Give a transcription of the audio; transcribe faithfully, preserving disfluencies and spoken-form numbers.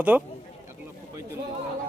কত?